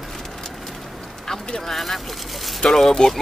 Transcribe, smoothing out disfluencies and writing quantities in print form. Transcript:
Am gide na na ko. Cholo bot.